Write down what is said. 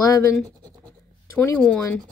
11, 21,